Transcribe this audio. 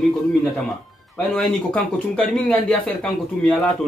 Min ko ɗum innata ma. Ɓay no wayni ko kanko tun kadi, min anndi affaire kanko tun mi alaa toon.